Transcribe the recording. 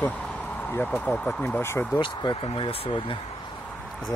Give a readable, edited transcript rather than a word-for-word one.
Я попал под небольшой дождь, поэтому я сегодня